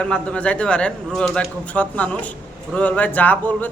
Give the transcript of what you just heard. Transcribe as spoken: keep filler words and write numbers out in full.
মাধ্যমে যাইতে পারেন। রুবেল ভাই খুব সৎ মানুষ। রুবেল ভাই যা বলবে।